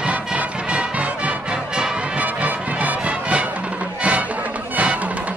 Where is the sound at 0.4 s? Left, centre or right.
Right.